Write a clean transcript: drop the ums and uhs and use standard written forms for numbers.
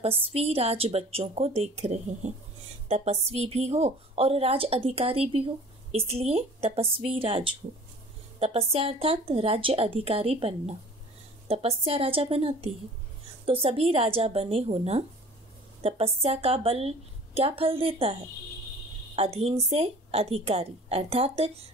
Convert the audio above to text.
तपस्वी राज बच्चों को देख रहे हैं। तपस्वी भी हो और राज अधिकारी भी हो, इसलिए तपस्वी राज हो। तपस्या अर्थात राज्य अधिकारी बनना। तपस्या राजा बनाती है, तो सभी राजा बने हो ना। तपस्या का बल क्या फल देता है? अधीन से अधिकारी, अर्थात।